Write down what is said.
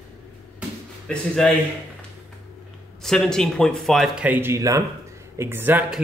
This is a 17.5 kg lamb, exactly.